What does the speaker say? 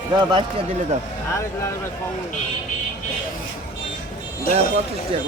দাও 22 টাকা দিলে দাও। 25 টাকা।